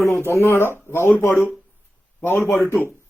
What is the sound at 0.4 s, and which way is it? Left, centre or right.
Speech, left.